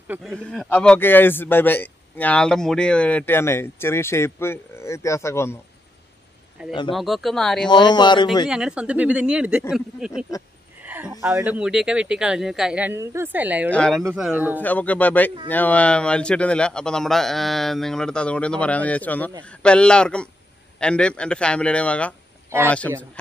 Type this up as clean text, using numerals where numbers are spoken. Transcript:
അപ്പൊ okay guys, bye bye. ഞങ്ങളുടെ മുടി വെട്ടിയാണേ ചെറിയ ഷേപ്പ് വ്യത്യാസമൊക്കെ വന്നു. മുഖമൊക്കെ മാറി. മുഖം മാറിപ്പോയി. ഞങ്ങളുടെ സ്വന്തം ബേബി തന്നെയാണിത്. അവളുടെ മുടിയൊക്കെ വെട്ടിക്കളഞ്ഞു. 2 ദിവസമല്ലേ ഉള്ളൂ? 2 ദിവസമേ ഉള്ളൂ. Okay, bye bye. ഞാൻ വലിച്ചിട്ടുന്നില്ല. അപ്പൊ നമ്മുടെ നിങ്ങളുടെ അടുത്ത് അതുകൂടി ഒന്ന് പറയാമെന്ന് വിചാരിച്ചു വന്നു. അപ്പൊ എല്ലാവർക്കും എന്റെയും എന്റെ ഫാമിലിയുടെയും വക ഓണാശംസ.